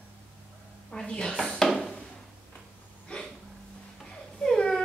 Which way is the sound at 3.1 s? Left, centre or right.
Centre.